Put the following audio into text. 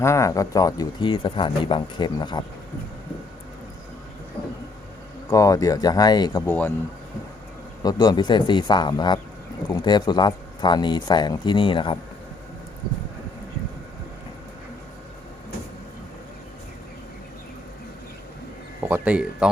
5 ก็จอดอยู่ที่สถานีบางเข็มนะครับ ก็เดี๋ยวจะให้ขบวน รถด่วนพิเศษ 43 นะครับ กรุงเทพสุราษฎร์ธานีแสงที่นี่นะครับ ปกติต้อง